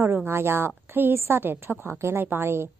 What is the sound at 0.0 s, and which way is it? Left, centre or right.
A woman's voice, right.